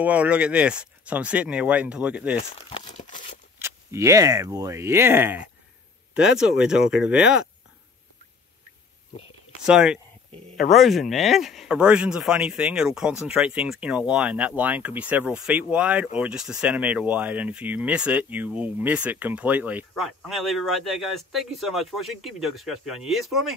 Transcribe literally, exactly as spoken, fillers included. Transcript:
Whoa, look at this. So I'm sitting there waiting to look at this. Yeah, boy, yeah. That's what we're talking about. So, erosion, man. Erosion's a funny thing. It'll concentrate things in a line. That line could be several feet wide or just a centimeter wide. And if you miss it, you will miss it completely. Right, I'm gonna leave it right there, guys. Thank you so much for watching. Give your dog a scratch behind your ears for me.